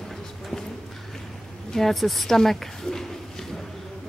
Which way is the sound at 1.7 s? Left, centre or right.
Centre.